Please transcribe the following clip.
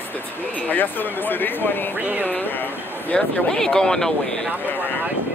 The tea. Are y'all still in the city? Mm-hmm. Yes, yeah, we ain't going nowhere.